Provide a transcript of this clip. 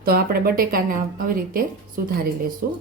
તો આપણે બટેકાને આવી રીતે સુધારી લેશું.